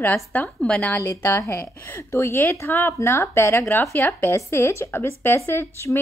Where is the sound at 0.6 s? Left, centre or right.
Centre.